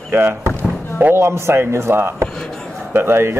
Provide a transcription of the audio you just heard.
Yeah. All I'm saying is that. But there you go.